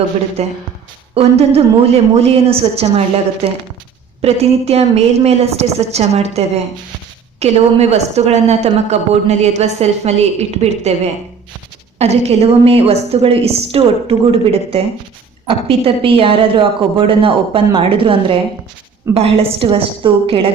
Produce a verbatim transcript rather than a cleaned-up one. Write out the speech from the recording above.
ಹೋಗ್ಬಿಡುತ್ತೆ. ಒಂದೊಂದು ಮೂಲೆ ಮೂಲೆಯನ್ನು ಸ್ವಚ್ಛ ಮಾಡಲಾಗುತ್ತೆ. ಪ್ರತಿನಿತ್ಯ ಮೇಲ್ಮೇಲಷ್ಟೇ ಸ್ವಚ್ಛ ಮಾಡ್ತೇವೆ. ಕೆಲವೊಮ್ಮೆ ವಸ್ತುಗಳನ್ನು ತಮ್ಮ ಕಬೋರ್ಡ್ನಲ್ಲಿ ಅಥವಾ ಸೆಲ್ಫ್ನಲ್ಲಿ ಇಟ್ಬಿಡ್ತೇವೆ. ಆದರೆ ಕೆಲವೊಮ್ಮೆ ವಸ್ತುಗಳು ಇಷ್ಟು ಒಟ್ಟುಗೂಡಿಬಿಡುತ್ತೆ, ಅಪ್ಪಿತಪ್ಪಿ ಯಾರಾದರೂ ಆ ಕಬೋರ್ಡನ್ನು ಓಪನ್ ಮಾಡಿದ್ರು ಅಂದರೆ ಬಹಳಷ್ಟು ವಸ್ತು ಕೆಳಗೆ.